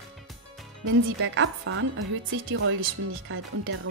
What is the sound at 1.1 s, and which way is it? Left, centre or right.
Speech, right.